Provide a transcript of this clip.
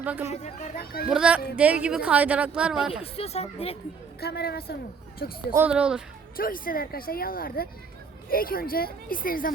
Bakın burada dev gibi kaydıraklar var. İstiyorsan direkt kamera sana. Çok istiyorsan. Olur olur. Çok istedi arkadaşlar, yalvardı. İlk önce istediğiniz zaman.